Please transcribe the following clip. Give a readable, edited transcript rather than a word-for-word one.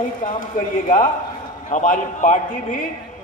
ही काम करिएगा, हमारी पार्टी भी।